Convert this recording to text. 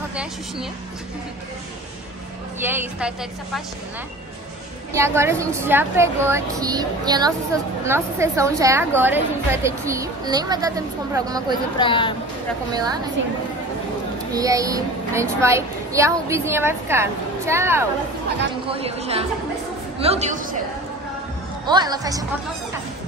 Só tem a Xuxinha. E é isso, tá até de sapatinho, né? E agora a gente já pegou aqui e a nossa sessão já é agora, a gente vai ter que ir. Nem vai dar tempo de comprar alguma coisa pra comer lá, né? Sim. E aí a gente vai e a Rubizinha vai ficar. Tchau! A correu já. Meu Deus do céu. Oh, ela fecha a porta na nossa cara.